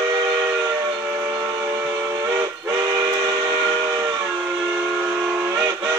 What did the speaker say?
(no speech)